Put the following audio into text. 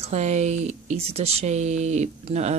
Clay, easy to shape, no.